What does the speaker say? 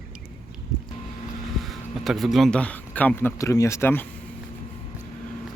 A tak wygląda kamp, na którym jestem.